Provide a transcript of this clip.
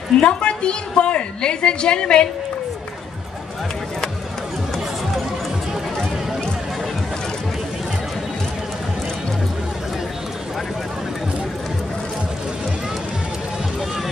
Number 3 पर ladies and gentleman.